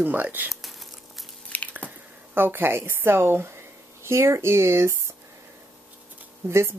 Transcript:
Much. Okay, so here is this.